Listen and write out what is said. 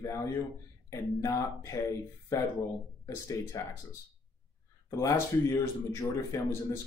Value and not pay federal estate taxes. For the last few years, the majority of families in this